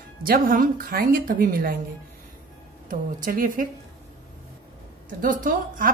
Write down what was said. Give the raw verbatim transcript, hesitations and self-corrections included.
जब हम खाएंगे तभी मिलाएंगे। तो चलिए फिर, तो दोस्तों आप।